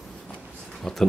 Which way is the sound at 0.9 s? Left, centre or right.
Centre.